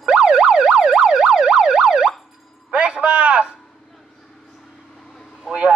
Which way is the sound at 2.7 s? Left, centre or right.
Right.